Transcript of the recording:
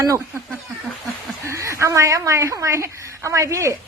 นุก เอาไหมเอาไหมเอาไหมเอาไหมพี่